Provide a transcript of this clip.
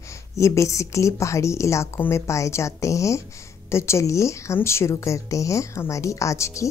ये बेसिकली पहाड़ी इलाकों में पाए जाते हैं। तो चलिए हम शुरू करते हैं हमारी आज की।